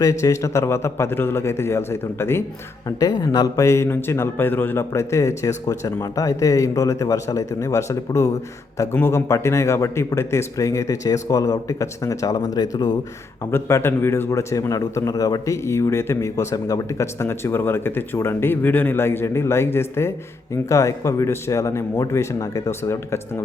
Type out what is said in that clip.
Spray చేసిన తర్వాత 10 రోజులకైతే చేయాల్సి అయితే ఉంటుంది. అంటే 40 నుంచి 45 రోజులు అప్పుడైతే చేసుకోవచ్చు అనమాట. అయితే ఇన్ని రోజులు అయితే వర్షాలు అయితే ఉన్నాయి. వర్షాలు ఇప్పుడు తగ్గుముఖం పట్టినాయి కాబట్టి ఇప్పుడైతే స్ప్రేయింగ్ అయితే చేసుకోవాలి. కాబట్టి ఖచ్చితంగా చాలామంది రైతులు అమృత్ ప్యాటర్న్ వీడియోస్ కూడా చేయమని అడుగుతున్నారు. కాబట్టి ఈ వీడియో అయితే మీకోసం కాబట్టి ఖచ్చితంగా చివరి వరకు అయితే చూడండి. వీడియోని లైక్ చేయండి. లైక్ చేస్తే ఇంకా ఎక్కువ వీడియోస్ చేయాలనే మోటివేషన్ నాకైతే వస్తుంది. కాబట్టి ఖచ్చితంగా.